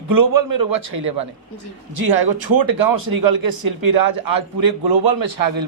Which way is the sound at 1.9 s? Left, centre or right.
Right.